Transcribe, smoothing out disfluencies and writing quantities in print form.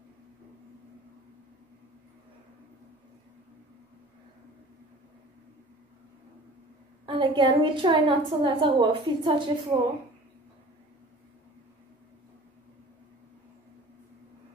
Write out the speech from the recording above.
And again, we try not to let our feet touch the floor.